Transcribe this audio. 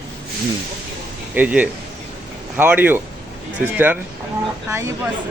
এই যে, how are you, sister? Hi, boss.